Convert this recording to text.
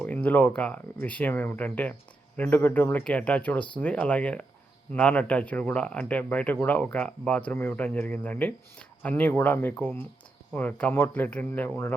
ఇందులో ఒక విషయం ఏమిటంటే రెండు బెడ్రూమ్లకి అటాచ్డ్ వస్తుంది. అలాగే నాన్ అటాచ్డ్ కూడా, అంటే బయట కూడా ఒక బాత్రూమ్ ఇవ్వటం జరిగిందండి. అన్నీ కూడా మీకు కమోడ్ లెట్రిన్లే ఉండడం.